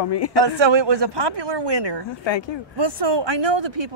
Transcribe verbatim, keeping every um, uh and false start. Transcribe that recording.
Me. Uh, so it was a popular winner. Thank you. Well, so I know the people.